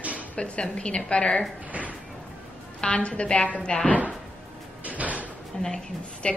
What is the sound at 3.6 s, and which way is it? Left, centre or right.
Speech, centre.